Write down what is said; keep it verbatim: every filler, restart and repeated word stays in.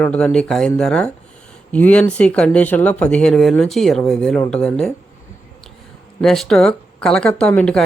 ఉంటుందండి కాయిన్ ధర. యుఎన్సి కండిషన్లో పదిహేను వేల నుంచి ఇరవై వేలు ఉంటుందండి. Next Calcutta mint coin.